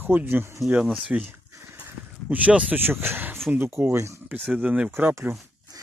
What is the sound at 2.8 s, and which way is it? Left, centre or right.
Speech, right.